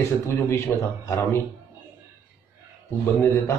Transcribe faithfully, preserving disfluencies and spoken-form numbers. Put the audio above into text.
से तू जो बीच में था हरामी, तू बनने देता।